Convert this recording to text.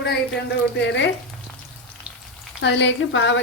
ചൂടായിട്ടുണ്ട് കൂട്ടുകാരെ. അതിലേക്ക്.